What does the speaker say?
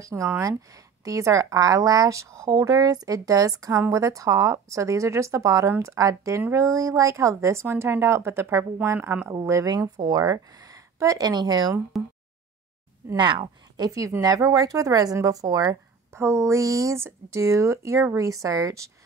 On. These are eyelash holders. It does come with a top. So these are just the bottoms. I didn't really like how this one turned out, but the purple one I'm living for. But anywho, now, if you've never worked with resin before, please do your research.